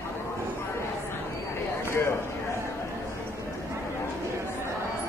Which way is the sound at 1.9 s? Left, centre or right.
Left.